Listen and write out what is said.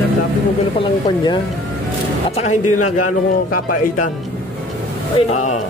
Sabi mo gano'n palang kanya. At saka hindi na gaano ko kapaitan. Oo.